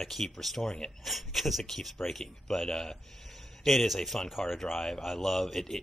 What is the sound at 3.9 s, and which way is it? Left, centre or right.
A man's voice, centre.